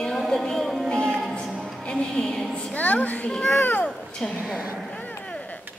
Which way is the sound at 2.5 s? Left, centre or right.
Left.